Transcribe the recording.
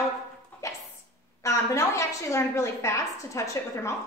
Yes. Benelli actually learned really fast to touch it with her mouth.